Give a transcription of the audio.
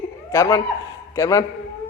กัดมัน กัดมัน